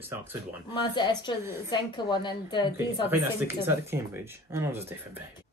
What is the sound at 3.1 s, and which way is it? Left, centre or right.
Speech, centre.